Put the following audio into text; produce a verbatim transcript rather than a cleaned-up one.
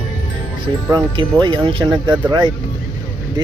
Si Frankie Boy ang siya nagda-drive.